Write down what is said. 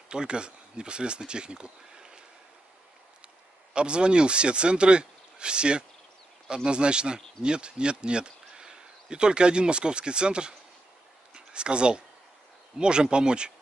Только непосредственно технику. Обзвонил все центры, все однозначно нет, нет, нет. И только один московский центр сказал: можем помочь.